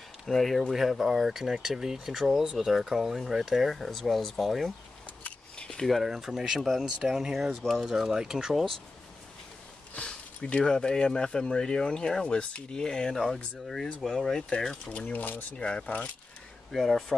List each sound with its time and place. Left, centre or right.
0.3 s speech: centre
5.2 s a sound: left
5.8 s speech: centre
7.8 s speech: centre
9.9 s speech: left
15.5 s speech: centre
16.7 s speech: centre